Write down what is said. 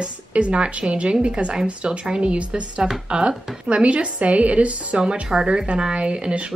This is not changing because I'm still trying to use this stuff up. Let me just say it is so much harder than I initially